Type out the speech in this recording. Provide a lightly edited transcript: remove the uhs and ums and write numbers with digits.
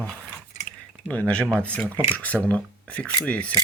Ну і нажиматися на кнопочку, все воно фіксується.